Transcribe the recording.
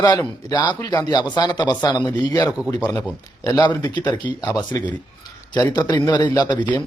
ഏതായാലും രാഹുൽ ഗാന്ധി അവസാനത്തെ ബസ്സാണെന്ന് ലീഗുകാരൊക്കെ കൂടി പറഞ്ഞപ്പോൾ എല്ലാവരും തിക്കിത്തിരക്കി ആ ബസ്സിൽ കയറി. ചരിത്രത്തിൽ ഇന്ന് വരെ ഇല്ലാത്ത വിജയം.